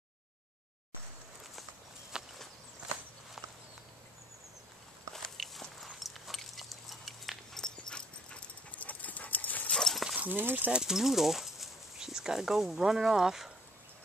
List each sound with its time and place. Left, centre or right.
2.1 s walk: centre
5.1 s dog: centre
7.5 s dog: centre; by 9.7 s left
9.7 s clip-clop: centre
10.1 s speech: right
10.7 s speech: centre